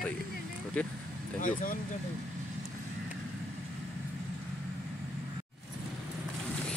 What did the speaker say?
Okay, thank you.